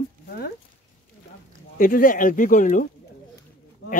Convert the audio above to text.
এইটো যে LP কৰিলোঁ।